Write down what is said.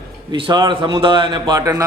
વિશાળ સમુદાય અને પાટણના.